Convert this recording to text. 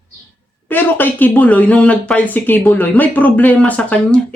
Pero kay Quiboloy, nung nag-file si Quiboloy, may problema sa kanya.